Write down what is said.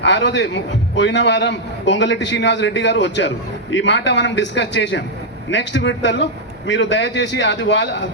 ఆ రోజే పోయిన వారం పొంగులేటి శ్రీనివాస్ రెడ్డి గారు వచ్చారు. ఈ మాట మనం డిస్కస్ చేశాం. నెక్స్ట్ విడతల్లో మీరు దయచేసి అది వాళ్ళ.